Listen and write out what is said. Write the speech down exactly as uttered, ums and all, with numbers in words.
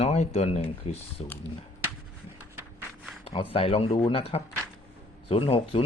น้อยตัวหนึ่งคือศูนย์เอาใส่ลองดูนะครับ ศูนย์ หก ศูนย์